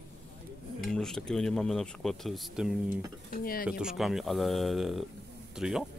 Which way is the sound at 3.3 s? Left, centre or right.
Left.